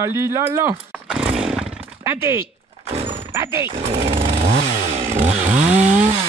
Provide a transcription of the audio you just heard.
Li la la. Ati. Ati.